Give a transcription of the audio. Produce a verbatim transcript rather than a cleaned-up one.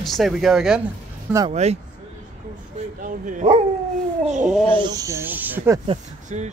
Say we go again. That way. Go straight down here. Okay, okay, okay.